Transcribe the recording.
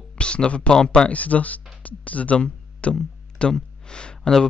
Another palm bites the dust. Dum dum dum. Another.